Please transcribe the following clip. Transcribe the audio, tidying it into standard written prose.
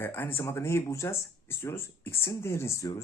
Aynı zamanda neyi bulacağız? İstiyoruz. X'in değerini istiyoruz.